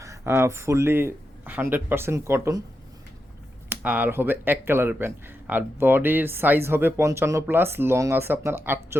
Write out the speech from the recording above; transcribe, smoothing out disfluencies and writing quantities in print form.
Fully 100% cotton, আর হবে এক কালারের প্যান্ট। আর বডির সাইজ হবে 55 প্লাস, লং আছে আপনার 48।